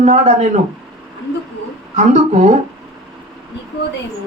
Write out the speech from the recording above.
ఉన్నాడనెను. అందుకు అందుకు నికోదేము.